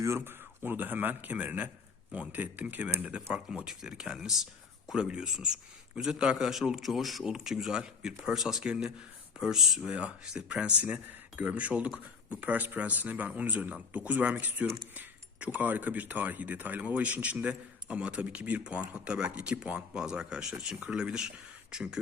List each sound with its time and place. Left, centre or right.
0.0 s speech: right; by 3.2 s centre
3.5 s speech: centre
9.9 s speech: centre